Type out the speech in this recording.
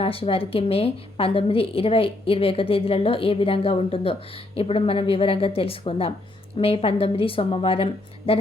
రాశి వారికి మే 19, 20, 21 తేదీలలో ఏ విధంగా ఉంటుందో ఇప్పుడు మనం వివరంగా తెలుసుకుందాం. మే 19 సోమవారం.